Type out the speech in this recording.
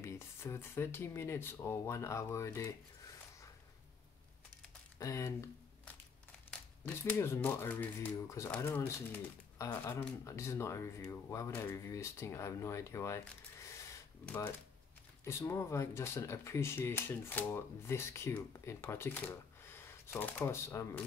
30 minutes or 1 hour a day. And this video is not a review because I don't honestly, I don't, this is not a review. Why would I review this thing? I have no idea why. But it's more of like just an appreciation for this cube in particular. So of course, I'm